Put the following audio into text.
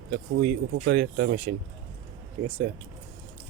এটা খুবই উপকারী একটা মেশিন, ঠিক আছে।